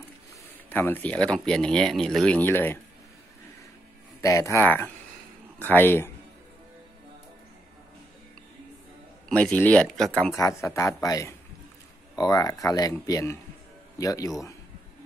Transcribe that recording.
ถ้ามันเสียก็ต้องเปลี่ยนอย่างเงี้ยนี่หรืออย่างนี้เลย แต่ถ้า ใคร ไม่ซีเรียสก็กำคลัตช์สตาร์ทไป เพราะว่าค่าแรงเปลี่ยน เยอะอยู่